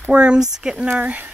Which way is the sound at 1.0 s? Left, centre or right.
Right.